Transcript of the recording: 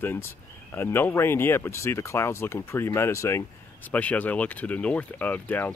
No rain yet, but you see the clouds looking pretty menacing, especially as I look to the north of downtown.